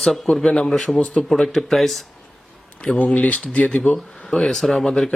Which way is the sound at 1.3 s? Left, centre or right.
Centre.